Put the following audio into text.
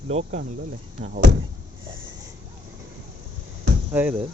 ലോക്കാണല്ലോ അല്ലേ? ആ, ഓക്കെ. അതായത്